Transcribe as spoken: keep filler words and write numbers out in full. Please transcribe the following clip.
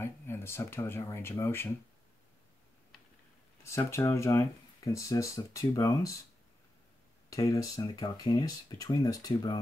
And the subtalar joint range of motion. The subtalar joint consists of two bones, talus and the calcaneus. Between those two bones,